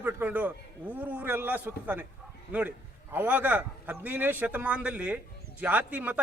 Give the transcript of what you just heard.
ಬಿಟ್ಕೊಂಡು ಊರೂರೆಲ್ಲ ಸುತ್ತಾನೆ ನೋಡಿ. ಆವಾಗ 15ನೇ ಶತಮಾನದಲ್ಲಿ ಜಾತಿ ಮತ.